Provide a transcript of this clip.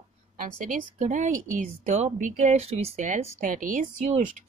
Answer is Kadai is the biggest vessels that is used.